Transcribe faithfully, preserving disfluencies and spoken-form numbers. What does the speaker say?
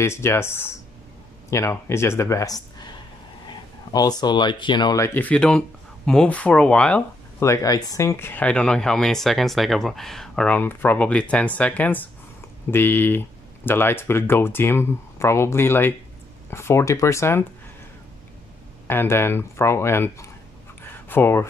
Is just, you know, it's just the best. Also, like, you know, like if you don't move for a while, like I think, I don't know how many seconds, like around probably ten seconds, the the lights will go dim, probably like forty percent. And then pro and for